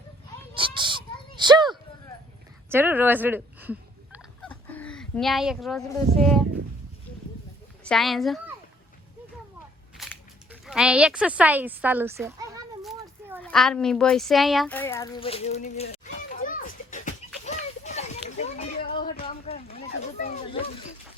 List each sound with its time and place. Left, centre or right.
0.5 s speech: centre
1.5 s a sound: centre
2.6 s turkey: centre
4.7 s speech: centre
7.9 s speech: centre
10.0 s speech: centre
12.8 s children playing: centre
13.4 s a sound: centre; by 19.2 s left
19.2 s a sound: centre
19.6 s speech: left